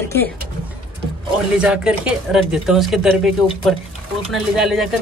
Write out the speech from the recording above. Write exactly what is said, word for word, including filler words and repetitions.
के और ले जा कर के रख देता हूँ उसके दरबे के ऊपर, वो अपना ले जा ले जाकर।